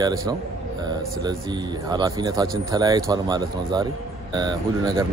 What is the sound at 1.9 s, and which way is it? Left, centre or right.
Speech, centre.